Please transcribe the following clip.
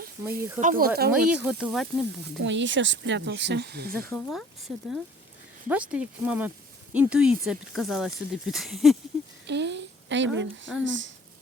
Ми їх готувати не будемо. Ой, еще спрятался. Заховався, да? Бачите, як мама інтуїція підказала сюди піти. Ай, блин. А ну.